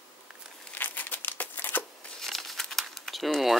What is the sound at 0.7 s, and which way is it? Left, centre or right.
Crumpling, left.